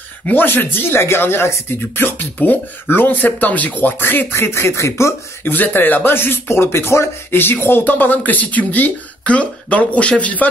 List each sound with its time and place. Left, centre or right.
0.3 s speech: left
1.7 s speech: left
4.3 s speech: left
5.4 s speech: left
7.8 s speech: left